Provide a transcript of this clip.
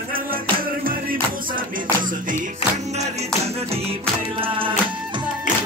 ङाला कर्मरी मुसमी दोस्ती खङ्गारी धननी भ्रेला।